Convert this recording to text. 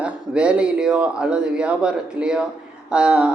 வேலையிலையோ அல்லது வியாபாரத்திலேயோ.